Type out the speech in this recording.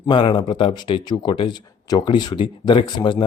Maharana Pratap statue cottage ચોકડી સુધી દરેક સમાજના.